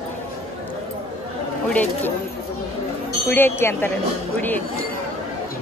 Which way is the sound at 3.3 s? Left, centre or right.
Centre.